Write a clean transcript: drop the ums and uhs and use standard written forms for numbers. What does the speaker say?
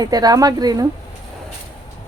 అయితే రామా గ్రీను.